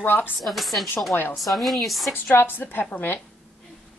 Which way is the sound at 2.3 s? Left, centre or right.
Left.